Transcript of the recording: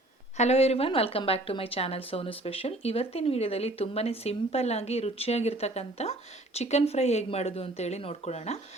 Hello everyone, welcome back to my channel Sonu Special. ಇವತ್ತಿನ ವಿಡಿಯೋದಲ್ಲಿ ತುಂಬಾ ಸಿಂಪಲ್ಲಾಗಿ ರುಚಿಯಾಗಿರ್ತಕ್ಕಂಥ ಚಿಕನ್ ಫ್ರೈ ಹೇಗೆ ಮಾಡೋದು ಅಂತೇಳಿ ನೋಡ್ಕೊಳ್ಳೋಣ.